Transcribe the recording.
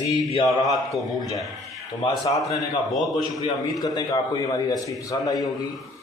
या राहत को भूल जाएं। तो हमारे साथ रहने का बहुत बहुत शुक्रिया। उम्मीद करते हैं कि आपको ये हमारी रेसिपी पसंद आई होगी।